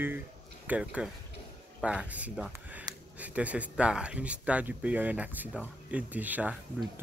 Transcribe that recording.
Quelqu'un par accident. C'était cette star, une star du pays a eu un accident et déjà le